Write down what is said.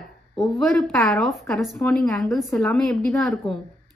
ஒவ்வொரு pair of corresponding angles எல்லாமே எப்படி தான் இருக்கும்?